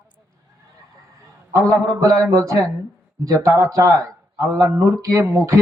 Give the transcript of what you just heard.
আল্লাহ রাব্বুল আলামিন বলছেন যে তারা চায় আল্লাহর নূরকে মুখে।